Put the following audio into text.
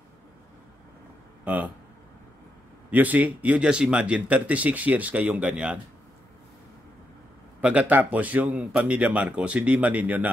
You see, you just imagine, 36 years kayong ganyan. Pagkatapos, yung pamilya Marcos, hindi man ninyo na